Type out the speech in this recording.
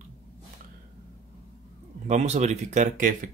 Vamos a verificar que